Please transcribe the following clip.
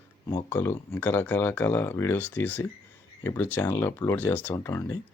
మొక్కలు, ఇంకా రకరకాల వీడియోస్ తీసి ఇప్పుడు ఛానల్ అప్లోడ్ చేస్తూ ఉంటామండి.